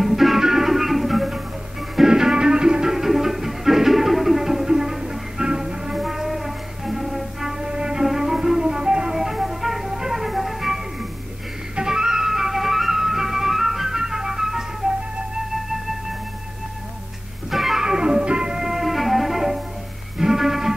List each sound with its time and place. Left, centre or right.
0.0 s music: centre
2.0 s music: centre
5.9 s music: centre
7.6 s music: centre
9.2 s music: centre
17.5 s music: centre